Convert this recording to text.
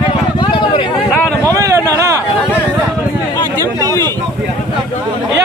நான் மொபைல் என்னன்னா?